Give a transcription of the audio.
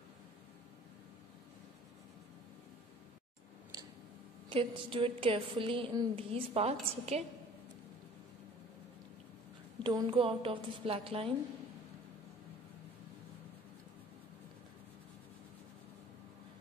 Kids, do it carefully in these parts, okay? Don't go out of this black line.